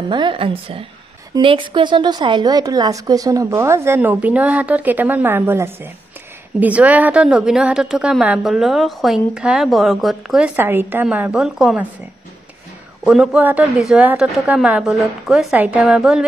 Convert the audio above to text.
আমাৰ answer. Next কুৱেশ্যনটো চাই লোৱা, এইটো লাষ্ট কুৱেশ্যন হ'ব যে নবীনৰ হাতত কেইটামান মাৰ্বল আছে। বিজয়ৰ হাতত নবীনৰ হাতত থকা মাৰ্বলৰ সংখ্যাৰ বৰ্গতকৈ চাৰিটা মাৰ্বল কম আছে। অনুপৰ হাতত বিজয়ৰ হাতত থকা মাৰ্বলতকৈ চাৰিটা মাৰ্বল।